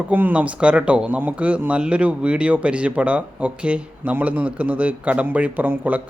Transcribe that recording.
എല്ലാവർക്കും നമസ്കാരം കേട്ടോ. നമുക്ക് നല്ലൊരു വീഡിയോ പരിചയപ്പെടാം. ഓക്കെ, നമ്മളിന്ന് നിൽക്കുന്നത് കടമ്പഴിപ്പുറം.